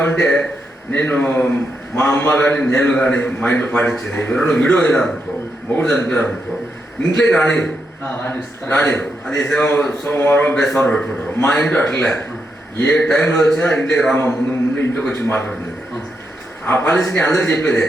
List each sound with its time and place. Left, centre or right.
0.0 s a man's voice: left
15.1 s a man's voice: left
16.6 s a man's voice: left